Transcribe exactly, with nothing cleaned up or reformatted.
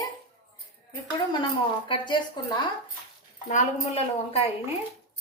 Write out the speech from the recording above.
ఇప్పుడు మనము కట్ చేసుకున్న నాలుగు ముళ్ళల వంకాయని.